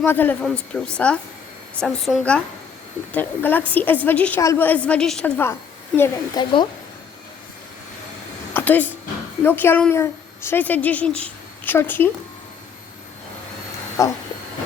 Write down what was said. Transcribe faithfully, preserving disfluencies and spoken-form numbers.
Ma telefon z Plusa, Samsunga, te- Galaxy S dwadzieścia albo S dwadzieścia dwa, nie wiem tego. A to jest Nokia Lumia sześćset dziesięć cioci. O.